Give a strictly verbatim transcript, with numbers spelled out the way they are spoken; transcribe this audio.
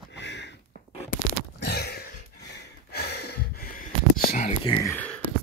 It's not a game.